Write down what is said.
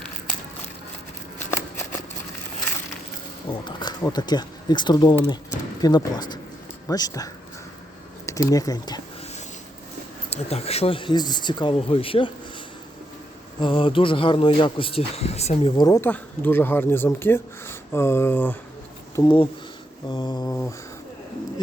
Отак. Отаке екструдований пінопласт. Бачите? Таке м'якеньке. І так, що із цікавого ще? Дуже гарної якості самі ворота, дуже гарні замки. Тому.